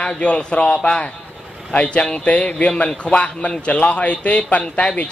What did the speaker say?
យល់ស្របហើយ ហើយចឹងទេ វាមិនខ្វះមិនចន្លោះអីទេ ប៉ុន្តែវា